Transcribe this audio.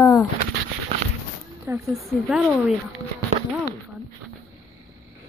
Access the battle arena. That'll be fun.